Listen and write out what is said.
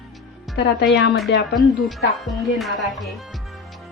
तर आता यामध्ये आपण दूध टाकून घेणार आहे.